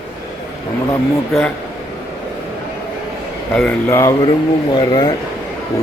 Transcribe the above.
നമ്മുടെ അമ്മൊക്കെ അതെല്ലാവരും വരാൻ.